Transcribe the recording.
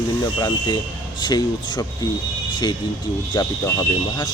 ভিন্ন প্রান্তে সেই উৎসবটি, সেই দিনটি উদযাপিত হবে।